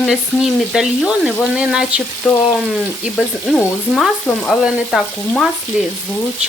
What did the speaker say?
М'ясні медальйони, вони начебто і без, ну, з маслом, але не так в маслі, з лучком.